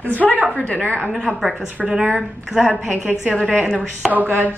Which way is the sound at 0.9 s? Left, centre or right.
Centre.